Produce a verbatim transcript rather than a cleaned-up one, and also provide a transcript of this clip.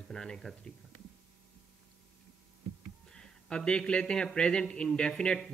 बनाने का तरीका। अब देख लेते हैं प्रेजेंट इंडेफिनेट।